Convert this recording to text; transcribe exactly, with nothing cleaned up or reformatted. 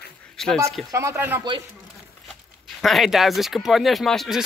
Și le zic. Și am tras înapoi. Hai, da, zici că pornești mașina, zici.